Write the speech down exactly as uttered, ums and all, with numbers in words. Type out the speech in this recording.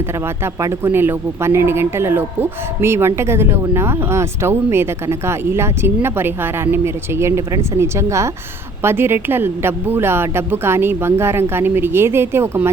తర్వాత పడుకునే లోపు పన్నెండు గంటల లోపు మీ వంటగదిలో ఉన్న స్టవ్ మీద కనుక ఇలా చిన్న పరిహారాన్ని మీరు చెయ్యండి ఫ్రెండ్స్. నిజంగా పది రెట్ల డబ్బుల డబ్బు కానీ బంగారం కానీ మీరు ఏదైతే ఒక.